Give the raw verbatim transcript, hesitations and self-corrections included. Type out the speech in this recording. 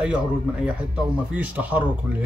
اي عروض من اي حتة ومفيش تحرك.